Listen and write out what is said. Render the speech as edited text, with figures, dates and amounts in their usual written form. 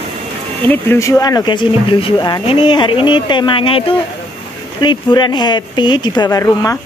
Ini blusukan loh guys, ini blusukan. Ini hari ini temanya itu liburan happy di bawah rumah.